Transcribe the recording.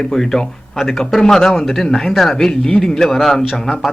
போயிட்டோம். அதுக்கப்புறமா தான் வந்துட்டு நயன்தாராவே லீடிங்கில் வர ஆரம்பிச்சாங்கன்னா.